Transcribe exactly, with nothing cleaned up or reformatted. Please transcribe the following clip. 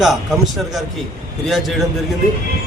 Commissioner గారికి ఫిర్యాదు చేయడం జరిగింది.